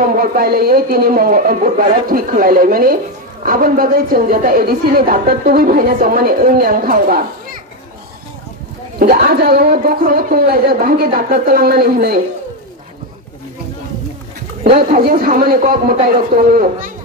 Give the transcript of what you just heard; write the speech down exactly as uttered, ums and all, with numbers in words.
Mongol pailai tini mongol budbar thik khlailai mani abon bagai chwng jeta A D C ni doctor tubui phaina tongmani wngyang thangba ga a jagao bokhorogo tunglaijak bahaike doctor twlangnani hinui ga thajing samani kok mwtai rok tongo.